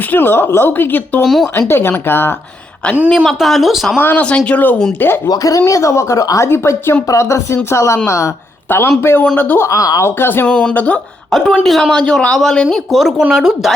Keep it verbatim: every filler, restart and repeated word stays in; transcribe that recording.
దృష్టిలో లౌకికత్వము అంటే గనక అన్ని మతాలు సమాన సంఖ్యలో ఉంటే ఒకరి మీద ఒకరు ఆధిపత్యం ప్రదర్శించాలన్న తలంపే ఉండదు, ఆ అవకాశమే ఉండదు. అటువంటి సమాజం రావాలని కోరుకున్నాడు.